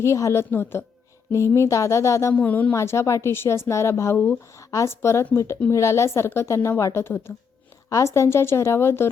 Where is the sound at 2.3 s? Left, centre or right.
Left.